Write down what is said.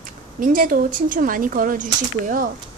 민재도 친추 많이 걸어주시고요.